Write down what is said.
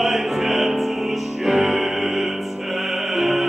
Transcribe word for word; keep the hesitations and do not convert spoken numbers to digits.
Zu schützen.